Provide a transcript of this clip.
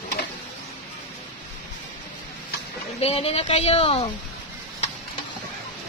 Binali na kayo.